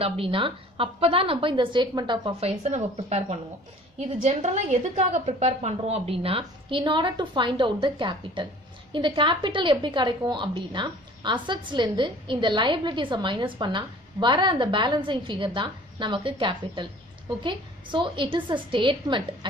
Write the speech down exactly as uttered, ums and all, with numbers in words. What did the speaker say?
அப்படின்னா அப்பதான் நம்ம இந்த ஸ்டேட்மெண்ட் ஆஃப் அஃபேர்ஸை நம்ம ப்ரிப்பேர் பண்ணுவோம். இது ஜென்ரலாக எதுக்காக ப்ரிப்பேர் பண்றோம் அப்படின்னா, in order to find out the capital. இந்த கேபிட்டல் எப்படி கிடைக்கும் அப்படின்னா, அசட்ஸ்லேருந்து இந்த லயபிலிட்டிஸை மைனஸ் பண்ணா வர அந்த பேலன்சிங் ஃபிகர் தான் நமக்கு capital. Okay, so it is a statement.